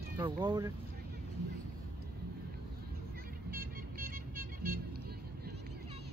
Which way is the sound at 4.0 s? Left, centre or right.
Right.